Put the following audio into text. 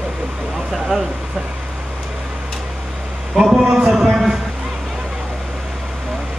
Koppavaram sarpanch.